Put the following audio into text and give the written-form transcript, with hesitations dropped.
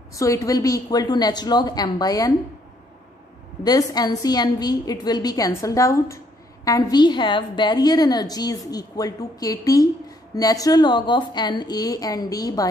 So it will be equal to natural log M by N. This NCNV, it will be cancelled out, and we have barrier energy is equal to KT natural log of NA and D by